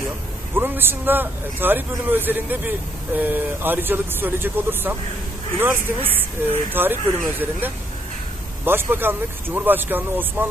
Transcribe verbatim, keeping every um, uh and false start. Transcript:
Bunun dışında e, tarih bölümü özelinde bir e, ayrıcalık söyleyecek olursam, üniversitemiz e, tarih bölümü özelinde Başbakanlık, Cumhurbaşkanlığı, Osmanlı